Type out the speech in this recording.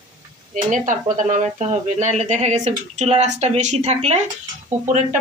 এনে তারপর নামাতে হবে, নাহলে দেখা গেছে চুলার আঁচটা বেশি থাকলে উপরেরটা।